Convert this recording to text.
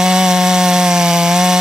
(no speech)